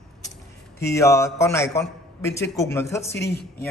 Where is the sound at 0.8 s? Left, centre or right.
Centre.